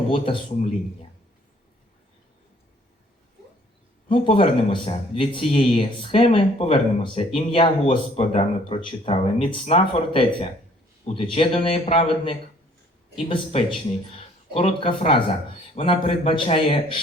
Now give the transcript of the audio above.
Робота сумління. Ну, повернемося від цієї схеми, повернемося. Ім'я Господа ми прочитали. Міцна фортеця. Утече до неї праведник і безпечний. Коротка фраза. Вона передбачає.